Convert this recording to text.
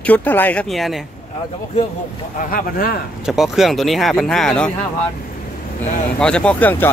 ชุดเท่าไรครับเฮียเนี่ย เฉพาะเครื่อง5,500 เฉพาะเครื่องตัวนี้5,500เนาะ 5,000 เอาเฉพาะเครื่องจอด